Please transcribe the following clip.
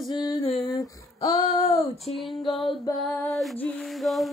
Oh, jingle bell, jingle.